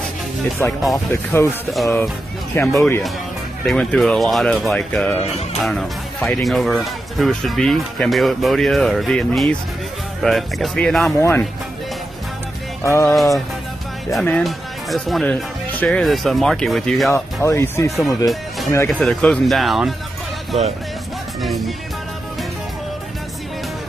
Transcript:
It's like off the coast of Cambodia. They went through a lot of like, I don't know, fighting over who it should be, Cambodia or Vietnamese. But I guess Vietnam won. Yeah, man, I just want to share this market with you. I'll let you see some of it. I mean, like I said, they're closing down, but I mean,